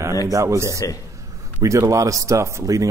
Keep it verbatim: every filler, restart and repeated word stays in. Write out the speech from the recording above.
I mean, that was, Day. We did a lot of stuff leading